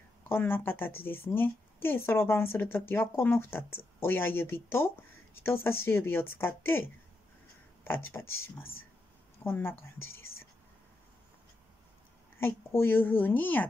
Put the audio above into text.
こんな形ですね。で、そろばんするときはこの2つ、親指と人差し指を使ってパチパチします。こんな感じです。はい、こういう風にやっ